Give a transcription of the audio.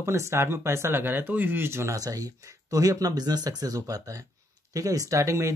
अपन start में पैसा लगा रहे हैं तो ह्यूज होना चाहिए, तो ही अपना बिजनेस सक्सेस हो पाता है, ठीक है। स्टार्टिंग में।